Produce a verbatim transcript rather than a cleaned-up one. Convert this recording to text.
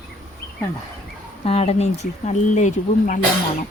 കണ്ട നാടൻ ഇഞ്ചി, നല്ല എരിവും നല്ല മണം.